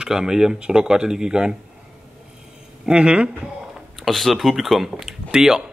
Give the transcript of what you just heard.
Skal have med hjem, så det var godt, jeg lige gik herind. Og så sidder publikum der.